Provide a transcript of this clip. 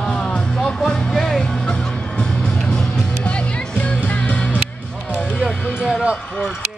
It's all fun and games. Put your shoes on. Uh-oh, we gotta clean that up for.